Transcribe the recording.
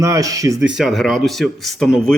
На 60 градусів встановити.